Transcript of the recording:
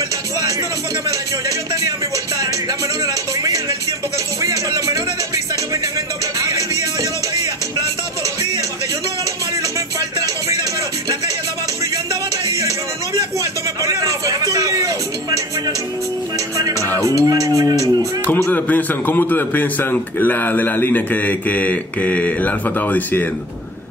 El tatuaje, esto no fue que me dañó, ya yo tenía mi voltaje. La menor era mía en el tiempo que subía con los menores de prisa que venían en doble vía. A mi viejo yo lo veía plantado todos los días, para que yo no haga lo malo y no me falte la comida. Pero la calle estaba dura y yo andaba tejido. Y cuando no había cuarto me ponía loco, esto es un lío. ¿Cómo ustedes piensan de la línea que el Alfa estaba diciendo?